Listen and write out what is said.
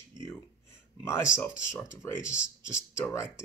You. My self-destructive rage is just directed.